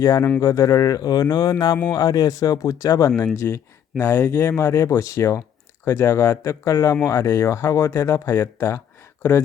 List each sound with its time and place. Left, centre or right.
0.0 s speech: left
1.9 s speech: left
3.3 s speech: left
5.8 s speech: left